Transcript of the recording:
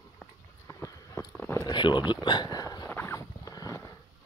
She loves it.